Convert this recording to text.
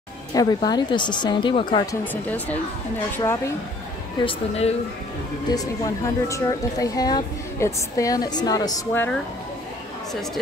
Everybody, this is Sandy with Cartoons and Disney, and there's Robbie. Here's the new Disney 100 shirt that they have. It's thin, it's not a sweater. It says